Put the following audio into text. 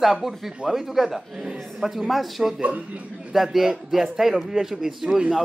Are good people. Are we together? Yes. But you must show them that their style of leadership is throwing out.